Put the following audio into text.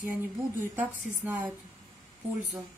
Я не буду, и так все знают пользу.